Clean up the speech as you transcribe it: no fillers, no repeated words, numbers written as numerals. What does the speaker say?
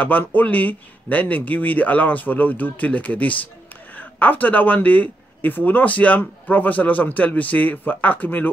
Shaaban only, na in dɛn gi wi di allowance fɔ lɛ wi du tin lɛkɛ dis. Afta da wan de, if wi nɔ si am, Prɔfɛt sallallahu alaihi wasallam tɛl wi se, "Fa akmilu